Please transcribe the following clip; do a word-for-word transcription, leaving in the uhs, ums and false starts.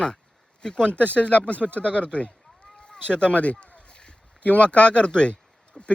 ती कोणत्या स्टेजला आपण स्वच्छता करतोय शेतामध्ये किंवा का करतोय?